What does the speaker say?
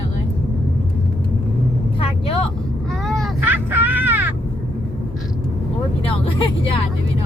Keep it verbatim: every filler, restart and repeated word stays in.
น้องเอ้ย คักเยอะ เออค่ะค่ะ โอ้ยพี่น้องเอ้ยญาติพี่น้อง.